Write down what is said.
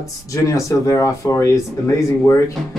Junior Silveira for his amazing work.